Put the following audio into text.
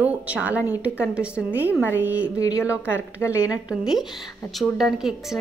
చాలా నీట్గా కనిపిస్తుంది. మరి వీడియోలో కరెక్ట్గా లేనట్టుంది, చూడ్డానికి ఎక్సలెంట్.